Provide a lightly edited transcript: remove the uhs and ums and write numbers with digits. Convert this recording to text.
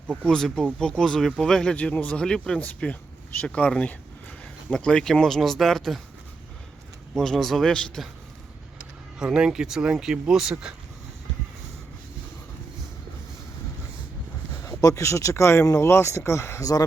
По кузові, по вигляді, ну взагалі, в принципі, шикарний. Наклейки можна здерти, можна залишити. Гарненький ціленький бусик. Поки що чекаємо на власника. Зараз.